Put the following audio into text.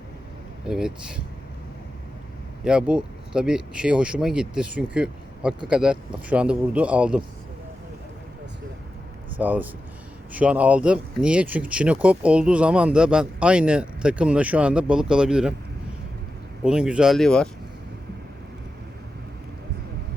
Evet. Ya bu tabii şey hoşuma gitti çünkü hakikaten bak şu anda vurdu, aldım. Sağ olasın. Şu an aldım. Niye? Çünkü çinekop olduğu zaman da ben aynı takımla şu anda balık alabilirim. Onun güzelliği var.